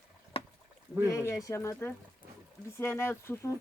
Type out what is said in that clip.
Niye yaşamadı? Bir sene susuz.